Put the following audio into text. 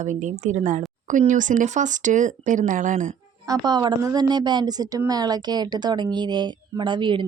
തിരുനാൾ. കുഞ്ഞൂസിന്റെ first പെരുന്നാളാണ്. അപ്പോൾ അവിടെ നിന്ന് തന്നെ ബാൻഡ് സെറ്റും മേളൊക്കെ ആയിട്ട് തുടങ്ങി ഇതേ നമ്മുടെ വീടിന്റെ.